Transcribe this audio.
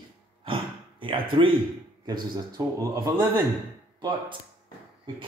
8 add 3 gives us a total of 11, but we